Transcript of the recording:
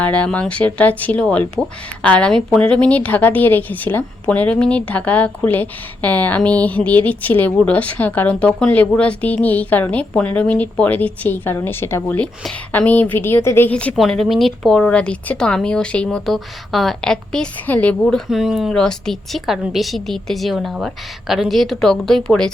আর মাংসটা ছিল অল্প। আর আমি 15 মিনিট ঢাকা দিয়ে রেখেছিলাম। 15 মিনিট ঢাকা খুলে আমি দিয়ে দিচ্ছি লেবুর রস, কারণ তখন লেবুর রস দিইনি এই কারণে, 15 মিনিট পরে দিচ্ছি এই কারণে সেটা বলি। আমি ভিডিওতে দেখেছি 15 মিনিট পর ওরা দিচ্ছে, তো আমিও সেই মতো এক পিস লেবুর রস দিচ্ছি, কারণ বেশি দিতে যেও না আবার, কারণ যেহেতু টক দই পড়েছে।